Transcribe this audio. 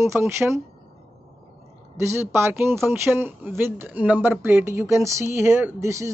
Function. This is parking function with number plate. You can see here, this is